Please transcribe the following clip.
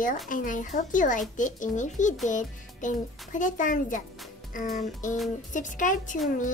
And I hope you liked it, and if you did, then put a thumbs up and subscribe to me.